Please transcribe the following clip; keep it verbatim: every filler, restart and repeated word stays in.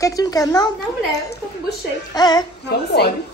Que é que tu não quer, não? Não, mulher, eu tô com bucho cheio. É. Só pode.